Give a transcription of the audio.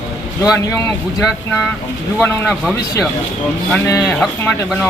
જો આ નિયમો ગુજરાતના યુવાનોના ભવિષ્ય અને હક માટે બનાવવામાં.